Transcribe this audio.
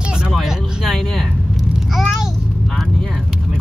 มันอร่อยหรือไงเนี่ย อะไร ร้านนี้ทำไม